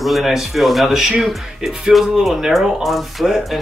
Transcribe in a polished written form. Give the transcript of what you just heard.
Really nice feel. Now the shoe, it feels a little narrow on foot, and